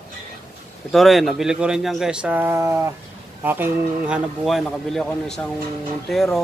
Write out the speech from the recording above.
Ito rin, nabili ko rin yan guys sa aking hanap buhay. Nakabili ako ng isang Montero.